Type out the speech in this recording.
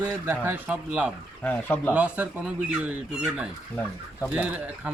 দেখায় সব লাভ। হ্যাঁ, সব লাভ। লসের কোনো ভিডিও ইউটিউবে নাই। নাই, সব যে লাভ।